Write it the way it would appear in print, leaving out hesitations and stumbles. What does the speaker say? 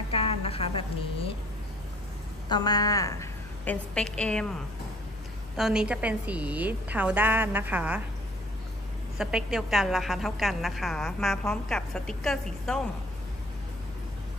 ก้านนะคะแบบนี้ ต่อมาเป็นสเปค M ตัวนี้จะเป็นสีเทาด้านนะคะ สเปคเดียวกันราคาเท่ากันนะคะ มาพร้อมกับสติกเกอร์สีส้ม